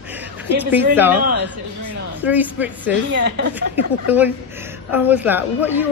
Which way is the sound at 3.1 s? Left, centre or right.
Right.